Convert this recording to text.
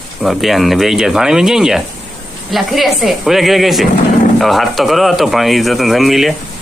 મારા બેન ને બે ગયા, ભાણી બેન ક્યાં ગયા? એટલે ઘરે છે. ઓલા ઘરે ગઈ છે. હવે હાથ તો કરો તો ભાણી તો જમી લે.